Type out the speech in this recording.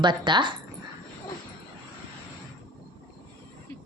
ಬತ್ತ.